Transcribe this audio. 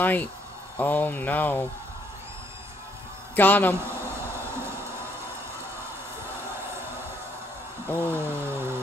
Oh no. Got him. Oh.